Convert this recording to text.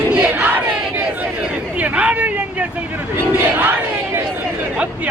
இந்திய நாடு எங்கே செல்கிறது? மத்திய.